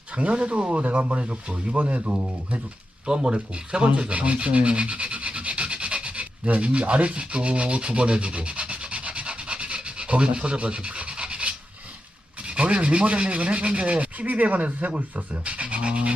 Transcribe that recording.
작년에도 내가 한 번 해줬고 이번에도 또 한 번 했고 세 번째잖아. 네, 이 아래집도 두 번 해주고 거기도 터져가지고 거기는 리모델링을 했는데 PB 배관에서 새고 있었어요. 아.